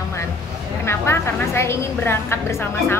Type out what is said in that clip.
Kenapa? Karena saya ingin berangkat bersama-sama.